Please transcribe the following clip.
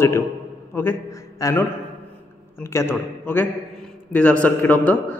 Okay, anode and cathode. Okay, these are circuit of the.